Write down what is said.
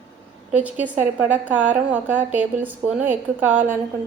రుచికి సరిపడా కారం 1 టేబుల్ స్పూను, ఎక్కువ కావాలనుకుంటే.